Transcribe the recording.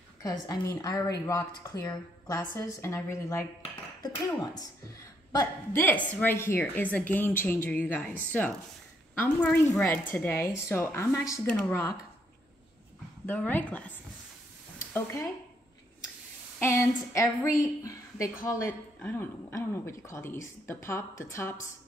Because I mean, I already rocked clear glasses and I really like the clear ones. But this right here is a game changer, you guys. So I'm wearing red today, so I'm actually gonna rock the red glasses, okay? And every, they call it, I don't know what you call these, the pop, the tops.